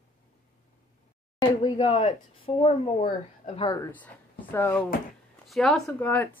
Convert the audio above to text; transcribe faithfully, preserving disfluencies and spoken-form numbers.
Okay, we got four more of hers. So she also got